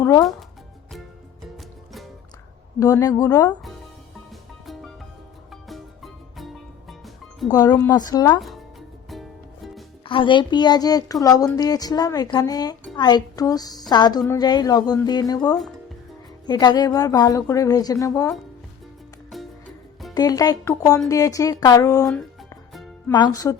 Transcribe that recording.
গুঁড়ো, ধনে গুঁড়ো, গরম মশলা। আগে পেঁয়াজে একটু লবণ দিয়েছিলাম, এখানে আর একটু স্বাদ অনুযায়ী লবণ দিয়ে নেব। এটাকে এবার ভালো করে ভেজে নেব। তেলটা একটু কম দিয়েছি, কারণ মাংস।